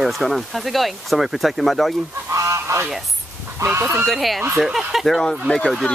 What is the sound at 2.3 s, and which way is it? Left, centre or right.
Goose, right.